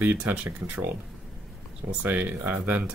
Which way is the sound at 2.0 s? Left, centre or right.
Right.